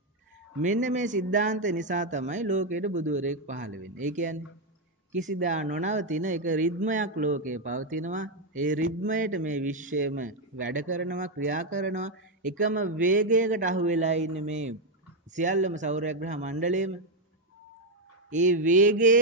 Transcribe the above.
මෙන්න මේ සිද්ධාන්තය නිසා තමයි ලෝකයට බුදුවරයෙක් පහළ වෙන්නේ. ඒ කියන්නේ කිසිදා නොනවතින එක රිද්මයක් ලෝකේ පවතිනවා. ඒ රිද්මයට මේ විශ්වයම වැඩ කරනවා, ක්‍රියා කරනවා. එකම වේගයකට අහු වෙලා ඉන්නේ මේ සියල්ලම සෞරග්‍රහ මණ්ඩලයම. ඒ වේගයේ.